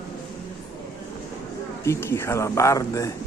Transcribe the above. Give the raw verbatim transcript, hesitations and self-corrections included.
Piki, halabardy.